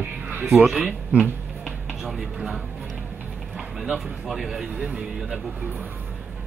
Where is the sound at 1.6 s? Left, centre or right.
Centre.